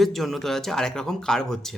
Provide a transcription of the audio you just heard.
জন্য তোর হচ্ছে আরেক রকম কার্ভ হচ্ছে।